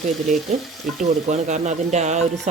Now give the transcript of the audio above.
ഇതിലേക്ക് ഇട്ട് കൊടുക്കുകയാണ്. കാരണം അതിന്റെ ആ ഒരു